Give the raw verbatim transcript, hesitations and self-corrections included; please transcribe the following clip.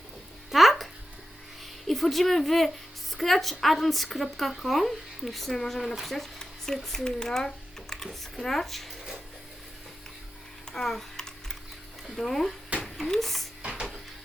Tak? I wchodzimy w scratch addons kropka com. Już sobie możemy napisać Scratch A D O N S.